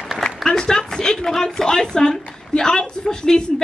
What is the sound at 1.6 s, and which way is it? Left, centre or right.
A woman's voice, centre.